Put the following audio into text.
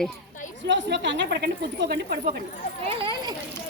Slow slow, కంగారు పడకండి, కుద్దుకోకండి, పడిపోకండి.